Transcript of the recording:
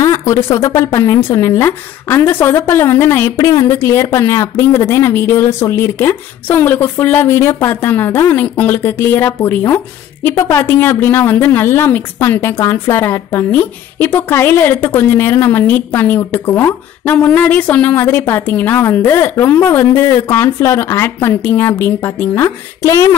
ஒரு சொதப்பல் பண்ணேன்னு சொன்னேன்ல, அந்த சொதப்பலை வந்து நான் எப்படி வந்து கிளியர் பண்ணேன் அப்படிங்கிறதே நான் வீடியோவில் சொல்லியிருக்கேன். ஸோ உங்களுக்கு ஃபுல்லாக வீடியோ பார்த்தானா தான் உங்களுக்கு கிளியராக புரியும். இப்போ பார்த்தீங்க அப்படின்னா வந்து நல்லா மிக்ஸ் பண்ணிட்டேன் கார்ன்ஃப்ளவர் ஆட் பண்ணி. இப்போ கையில் எடுத்து கொஞ்ச நேரம் நம்ம நீட் பண்ணி விட்டுக்குவோம். நான் முன்னாடியே சொன்ன மாதிரி பார்த்தீங்கன்னா வந்து ரொம்ப வந்து கார்ன்ஃப்ளவர் ஆட் பண்ணிட்டீங்க அப்படின்னு பார்த்தீங்கன்னா கிளே.